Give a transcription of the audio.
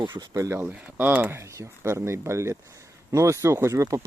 Що спиляли. А, ёперный балет. Ну ось все, хоч би.